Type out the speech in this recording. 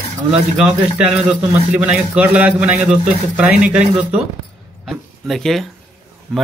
हम लोग गांव के स्टाइल में दोस्तों मछली बनाएंगे, कर लगा के बनाएंगे दोस्तों, इसको फ्राई नहीं करेंगे दोस्तों। देखिए।